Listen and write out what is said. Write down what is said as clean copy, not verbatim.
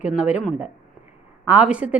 ക്കുന്നവരുമുണ്ട്. ആവശ്യത്തിന്.